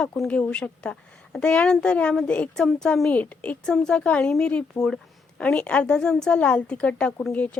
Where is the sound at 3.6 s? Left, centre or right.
Centre.